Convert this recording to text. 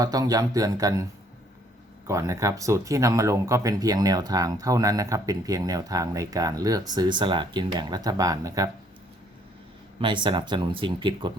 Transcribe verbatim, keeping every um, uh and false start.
ต้องย้ำเตือนกัน ก่อนนะครับ สูตรที่นำมาลงก็เป็นเพียงแนวทางเท่านั้นนะครับ เป็นเพียงแนวทางในการเลือกซื้อสลากกินแบ่งรัฐบาลนะครับ ไม่สนับสนุนสิ่งผิดกฎ